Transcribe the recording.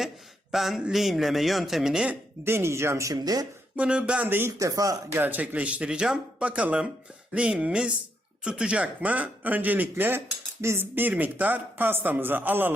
Ben lehimleme yöntemini deneyeceğim şimdi. Bunu ben de ilk defa gerçekleştireceğim. Bakalım lehimimiz tutacak mı? Öncelikle biz bir miktar pastamızı alalım.